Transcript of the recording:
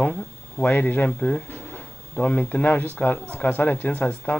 Donc, vous voyez déjà un peu. Donc maintenant, jusqu'à ça l'intelligence assistante.